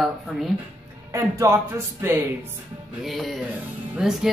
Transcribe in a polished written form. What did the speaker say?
Out for me. And Dr. Spaze. Yeah. Let's get